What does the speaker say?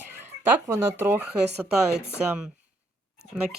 Так вона трохи сатається на.